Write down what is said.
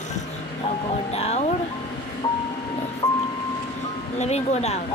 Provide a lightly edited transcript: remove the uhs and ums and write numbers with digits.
Now go down. Left. Let me go down.